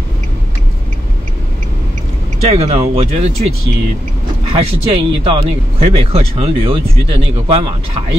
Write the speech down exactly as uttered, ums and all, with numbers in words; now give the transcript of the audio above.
这个呢，我觉得具体还是建议到那个魁北克城旅游局的那个官网查一。